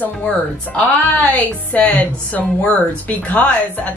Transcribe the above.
Some words. I said some words because at